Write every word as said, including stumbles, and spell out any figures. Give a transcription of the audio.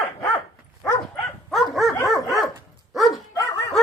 (no speech)